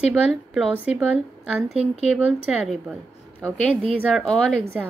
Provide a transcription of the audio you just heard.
Plausible, unthinkable, terrible. Okay, these are all examples.